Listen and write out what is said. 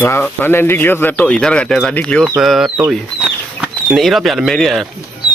အန့ၣ်ဒ်ကျံအိၣ်သၢတိၢ်အံၤ တၢ်တဂၤတဲသးဒ်ကျံအိၣ်သၢတိၢ်အံၤ, နအ့ၣ်ထီၣ်ပၠးတမဲဒ်,